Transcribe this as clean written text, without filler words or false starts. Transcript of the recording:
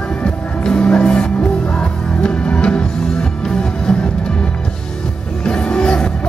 Превратилась в куба. И если есть